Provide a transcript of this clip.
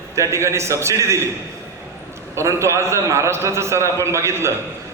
त्या ठिकाणी सबसिडी दिली. परंतु आज जर महाराष्ट्राचं सर आपण बघितलं.